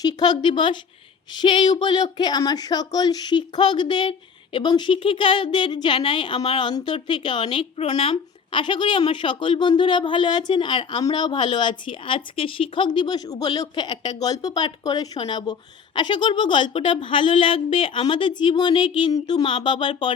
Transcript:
শিক্ষক দিবস, সেই উপলক্ষে আমার সকল শিক্ষকদের এবং শিক্ষিকাদের জানাই আমার অন্তর থেকে অনেক প্রণাম। আশা করি আমার সকল বন্ধুরা ভালো আছেন আর আমরাও ভালো আছি। আজকে শিক্ষক দিবস উপলক্ষে একটা গল্প পাঠ করে শোনাবো। আশা করব গল্পটা ভালো লাগবে। আমাদের জীবনে কিন্তু মা বাবার পরে।